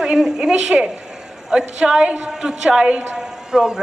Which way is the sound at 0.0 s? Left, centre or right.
Centre.